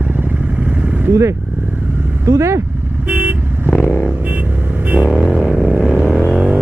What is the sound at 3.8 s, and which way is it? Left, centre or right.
Vehicle, left.